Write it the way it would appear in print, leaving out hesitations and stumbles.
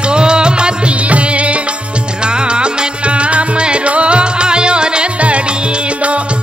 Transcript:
गोमती रे, राम नाम रो आयो रे दड़ींदो।